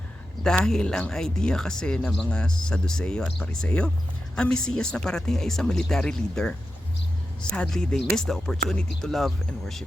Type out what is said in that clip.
Dahil ang idea kasi ng mga Saduceo at Pariseo, ang Mesiyas na parating ay isang military leader. Sadly, they missed the opportunity to love and worship.